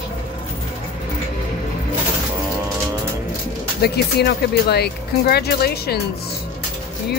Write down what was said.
Come on. The casino could be like, congratulations, you